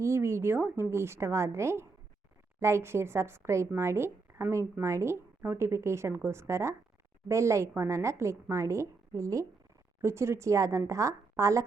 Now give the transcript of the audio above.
ಈ ವಿಡಿಯೋ ನಿಮಗೆ ಇಷ್ಟವಾದರೆ like, share, subscribe ಮಾಡಿ, ಕಮೆಂಟ್ ಮಾಡಿ. ನೋಟಿಫಿಕೇಷನ್ಗೋಸ್ಕರ ಬೆಲ್ ಐಕಾನನ್ನು ಕ್ಲಿಕ್ ಮಾಡಿ. ಇಲ್ಲಿ ರುಚಿ ರುಚಿಯಾದಂತಹ ಪಾಲಕ್.